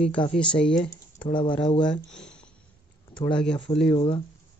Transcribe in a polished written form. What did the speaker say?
काफ़ी सही है, थोड़ा भरा हुआ है, थोड़ा क्या फुल ही होगा।